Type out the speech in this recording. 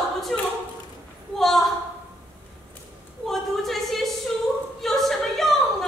不住，我读这些书有什么用？